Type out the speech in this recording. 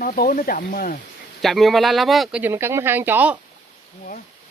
Nó tối nó chậm mà. Chậm nhưng mà lanh lắm á, cái gì nó cắn mấy hang chó. Đúng rồi.